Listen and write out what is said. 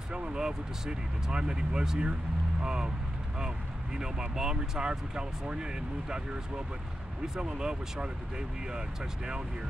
Fell in love with the city the time that he was here. You know, my mom retired from California and moved out here as well, but we fell in love with Charlotte the day we touched down here.